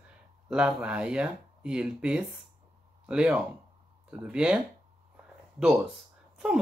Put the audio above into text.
La raya y el pez león. Tudo bem? 2. Vamos.